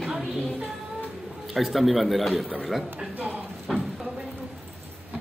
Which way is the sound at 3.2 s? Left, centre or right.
Right.